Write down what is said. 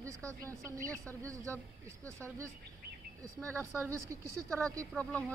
Service का tension नहीं है। सर्विस जब इस पर सर्विस, इसमें अगर सर्विस की किसी तरह की प्रॉब्लम हो।